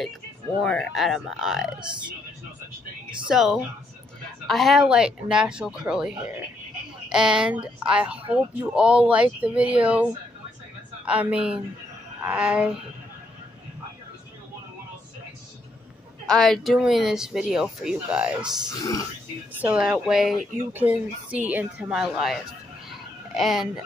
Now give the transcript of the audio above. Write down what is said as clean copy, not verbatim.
More out of my eyes. So I have like natural curly hair, and I hope you all like the video. I mean, I doing this video for you guys so that way you can see into my life. And